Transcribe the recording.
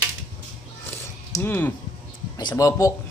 May sabaw po.